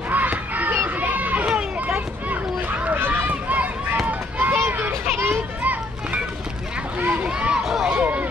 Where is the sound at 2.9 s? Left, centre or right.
Right.